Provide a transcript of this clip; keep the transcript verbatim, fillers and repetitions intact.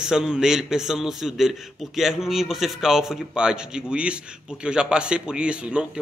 Pensando nele, pensando no filho dele, porque é ruim você ficar órfão de pai. Te digo isso porque eu já passei por isso, não tenho.